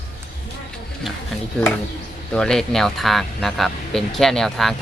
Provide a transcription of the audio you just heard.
นะอันนี้คือตัวเลขแนวทางนะครับ เป็นแค่แนวทาง